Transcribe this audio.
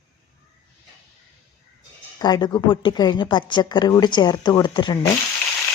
കടുക് പൊട്ടിക്കഴിഞ്ഞ് പച്ചക്കറി കൂടി ചേർത്ത് കൊടുത്തിട്ടുണ്ട്.